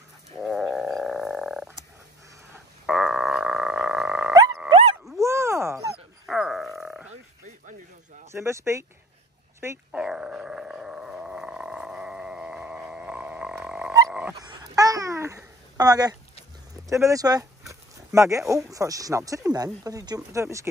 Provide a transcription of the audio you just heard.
What? Can you speak when he does that? Simba, speak. Speak. Ah. Come on, Maggie. Simba, this way. Maggie. Oh, I thought she snapped at him then, but he jumped at my skin.